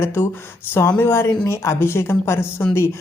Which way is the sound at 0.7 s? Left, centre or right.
Left.